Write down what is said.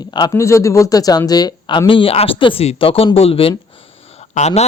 আপনি যদি বলতে চান যে আমি আসতেছি, তখন বলবেন আনা।